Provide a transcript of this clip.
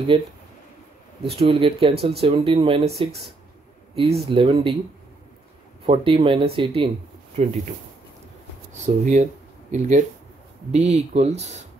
Get this 2 will get cancelled. 17 minus 6 is 11d, 40 minus 18, 22. So here you'll get d equals